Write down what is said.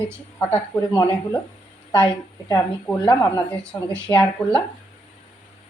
হঠাৎ করে মনে হলো, তাই এটা আমি করলাম, আপনাদের সঙ্গে শেয়ার করলাম।